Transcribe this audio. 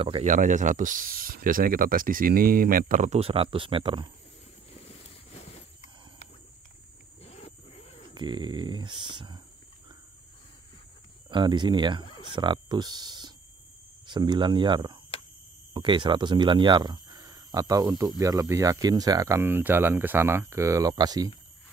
Kita pakai yard aja 100. Biasanya kita tes di sini meter tuh 100 meter. Oke. Di sini ya 109 yard. Oke, 109 yard. Atau untuk biar lebih yakin saya akan jalan ke sana ke lokasi.